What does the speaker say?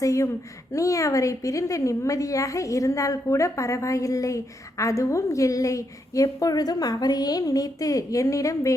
ஆசையும். நீ அவரை பிரிந்து நிம்மதியாக இருந்தால் கூட பரவாயில்லை. அதுவும் இல்லை. எப்பொழுதும் அவரையே நினைத்து என்னிடம்.